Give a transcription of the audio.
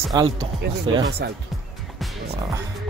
Alto. Eso es lo más alto. Wow.